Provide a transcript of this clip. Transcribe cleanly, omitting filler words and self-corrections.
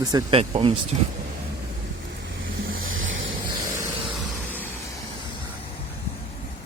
55 повністю.